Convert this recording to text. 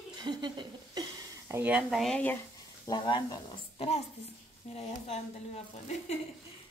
Ahí anda ella lavando los trastes. Mira, ya está donde lo iba a poner.